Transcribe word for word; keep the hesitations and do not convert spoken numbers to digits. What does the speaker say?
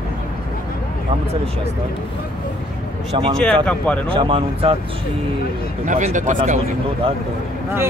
Am înțeles și asta. Și am anunțat, Știi ce e aia cam pare, nu? Și am anunțat și pe pagină, N-avem decât poate ați scaune. văzut-o, da? Că